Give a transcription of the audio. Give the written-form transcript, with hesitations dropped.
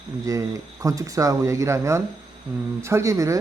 이제 건축사하고 얘기를 하면 설계비를.